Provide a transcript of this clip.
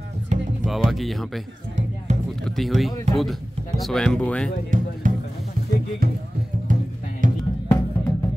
बाबा की यहाँ पे उत्पत्ति हुई, खुद स्वयंभू हैं।